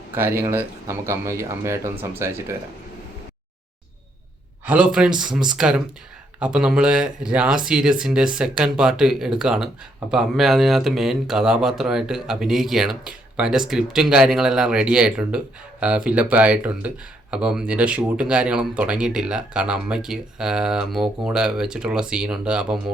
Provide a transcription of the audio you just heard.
കാര്യങ്ങൾ നമുക്ക് അമ്മയായിട്ടൊന്ന് സംസാരിച്ചിട്ട് വരാം. ഹലോ ഫ്രണ്ട്സ്, നമസ്കാരം. അപ്പോൾ നമ്മൾ രാ സീരീസിന്റെ സെക്കൻഡ് പാർട്ട് എടുക്കുകയാണ്. അപ്പോൾ അമ്മ അതിനകത്ത് മെയിൻ കഥാപാത്രമായിട്ട് അഭിനയിക്കുകയാണ്. അപ്പോൾ അതിന്റെ സ്ക്രിപ്റ്റും കാര്യങ്ങളെല്ലാം റെഡി ആയിട്ടുണ്ട്, ഫില്ലപ്പ് ആയിട്ടുണ്ട്. അപ്പം ഇതിന്റെ ഷൂട്ടും കാര്യങ്ങളും തുടങ്ങിയിട്ടില്ല. കാരണം അമ്മയ്ക്ക് മോക്കും കൂടെ വെച്ചിട്ടുള്ള സീനുണ്ട്. അപ്പം.